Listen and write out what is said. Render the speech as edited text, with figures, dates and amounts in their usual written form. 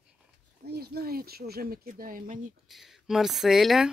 Они знают, что уже мы кидаем. Они... Марселя.